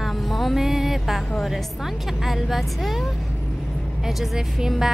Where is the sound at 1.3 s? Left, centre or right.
Centre.